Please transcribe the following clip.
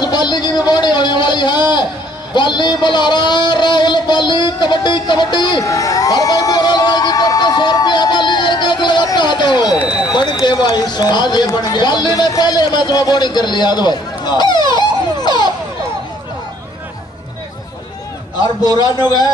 बाली की भी बोनी होने वाली है। बाली बलारा राहुल बाली कबड्डी कबड्डी। और भाई बोरा लवाई की तरफ से 100 रुपया बाली करके लगाता है तो बढ़ के भाई 100 रुपये बन गए। बाली ने पहले मैच में बोनी कर लिया तो भाई। और बोरा नो गए।